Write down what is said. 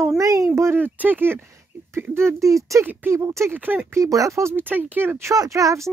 No name, but these ticket people, ticket clinic people that's supposed to be taking care of the truck drivers.